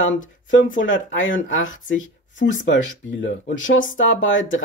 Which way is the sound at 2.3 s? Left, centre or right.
Left.